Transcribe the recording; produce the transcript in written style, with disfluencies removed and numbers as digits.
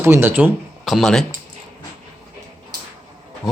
보인다 좀 간만에.